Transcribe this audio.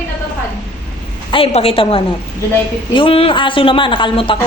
Ay, pakita mo anak. July 15. Yung aso naman, nakalmot ako.